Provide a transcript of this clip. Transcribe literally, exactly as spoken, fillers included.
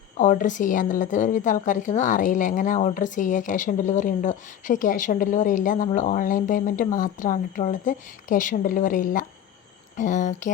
Order ചെയ്യുക എന്നുള്ളത്. ഒരുവിധ ആൾക്കാർക്കൊന്നും അറിയില്ല എങ്ങനെ ഓർഡർ ചെയ്യുക, cash on delivery ഉണ്ടോ. പക്ഷേ cash on delivery ഇല്ല, നമ്മൾ ഓൺലൈൻ പേയ്മെൻറ്റ് മാത്രമാണ് കേട്ടോ ഉള്ളത്, cash on delivery ഇല്ല. ഓക്കെ.